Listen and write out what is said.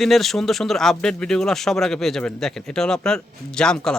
দিনের সুন্দর সুন্দর আপডেট ভিডিওগুলো সবার আগে পেয়ে যাবেন। দেখেন, এটা হলো আপনার জাম কালার।